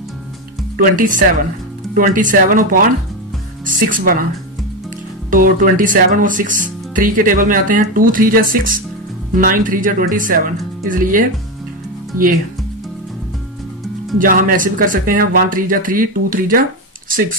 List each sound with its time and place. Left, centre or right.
0.7 s speech: right
5.3 s speech: right
14.1 s speech: right